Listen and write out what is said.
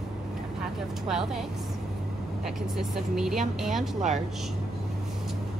A pack of 12 eggs that consists of medium and large.